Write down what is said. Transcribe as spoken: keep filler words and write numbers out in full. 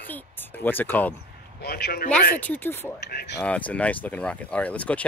Feet. What's it called? Launch underway. NASA two two four. Thanks. Uh, it's a nice looking rocket. All right, let's go check.